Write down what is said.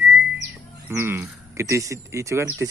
Gede hijau kan gede.